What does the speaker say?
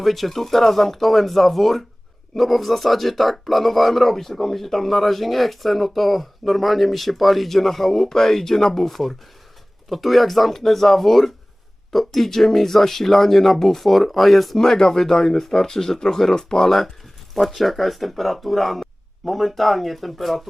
Wiecie, tu teraz zamknąłem zawór, no bo w zasadzie tak planowałem robić, tylko mi się tam na razie nie chce, no to normalnie mi się pali, idzie na chałupę, idzie na bufor. To tu jak zamknę zawór, to idzie mi zasilanie na bufor, a jest mega wydajny, starczy, że trochę rozpalę. Patrzcie, jaka jest temperatura, momentalnie temperatura.